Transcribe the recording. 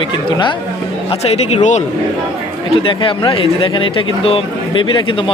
কিন্তু না। আচ্ছা, এটা কি রোল? একটু দেখাই আমরা। এই যে দেখেন, এটা কিন্তু বেবিরা কিন্তু।